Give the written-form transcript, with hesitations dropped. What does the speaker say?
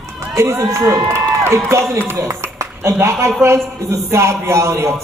It isn't true. It doesn't exist. And that, my friends, is the sad reality of